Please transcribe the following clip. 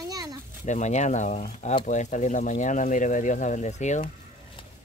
Mañana. De mañana, va. Ah, pues esta linda mañana, mire, ve, Dios la ha bendecido.